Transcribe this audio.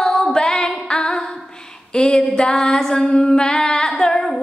Banged up, it doesn't matter.